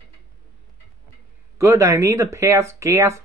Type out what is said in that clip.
Good, I need to pass gas.